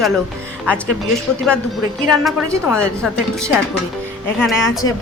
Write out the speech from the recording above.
চলো আজকে বৃহস্পতিবার দুপুরে কি রান্না করেছি তোমাদের সাথে একটু শেয়ার করি। এখানে আছে।